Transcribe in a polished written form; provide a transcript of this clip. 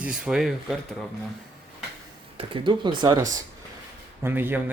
Зі своєю гардеробною. Такий дуплекс зараз вони є в.